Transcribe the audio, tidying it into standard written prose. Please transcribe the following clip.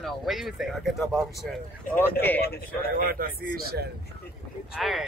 No, what do you say? I get a bombshell. Okay. I want a seashell. All right.